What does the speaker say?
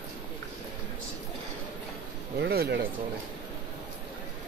ഒരിടമില്ലടേ പോണേ.